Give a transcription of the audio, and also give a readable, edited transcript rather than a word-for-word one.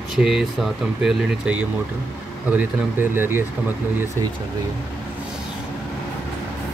6-7 ampere लेनी चाहिए motor. अगर इतना एम्पेयर ले रही है इसका मतलब ये सही चल रही है।